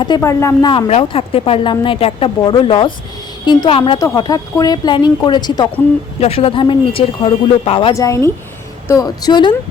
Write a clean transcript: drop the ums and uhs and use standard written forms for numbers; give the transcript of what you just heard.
পারলাম না, আমরাও থাকতে পারলাম না, এটা একটা বড় লস। কিন্তু আমরা তো হঠাৎ করে প্ল্যানিং করেছি, তখন যশোদাধামের নিচের ঘরগুলো পাওয়া যায়নি। তো চলুন।